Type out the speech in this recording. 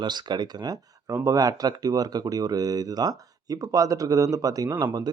Colours கிடைக்குங்க. ரொம்பவே அட்ராக்டிவாக இருக்கக்கூடிய ஒரு இதுதான். இப்போ பார்த்துட்டு இருக்கிறது வந்து பார்த்திங்கன்னா நம்ம வந்து.